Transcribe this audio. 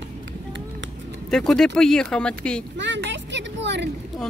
Ти куди поїхав, Матвій? Мам, дай скейтборд.